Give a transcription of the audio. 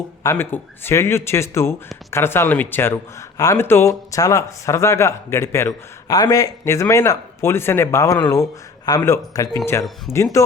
ఆమెకు సెల్యూట్ చేస్తూ కరచాలనమిచ్చారు. ఆమెతో చాలా సరదాగా గడిపారు. ఆమె నిజమైన పోలీస్ అనే భావనను ఆమెలో కల్పించారు. దీంతో.